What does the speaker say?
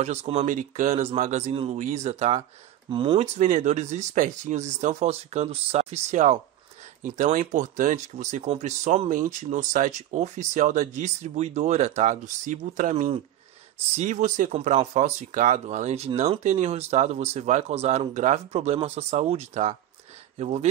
Lojas como Americanas, Magazine Luiza, tá? Muitos vendedores espertinhos estão falsificando o site oficial. Então é importante que você compre somente no site oficial da distribuidora, tá? Do Sibutramine. Se você comprar um falsificado, além de não ter nenhum resultado, você vai causar um grave problema à sua saúde, tá? Eu vou ver.